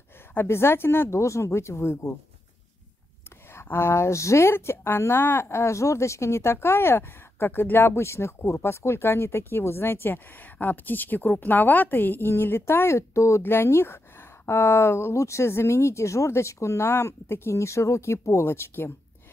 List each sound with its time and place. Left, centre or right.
0.3 s speech: left
3.6 s speech: left
13.4 s speech: left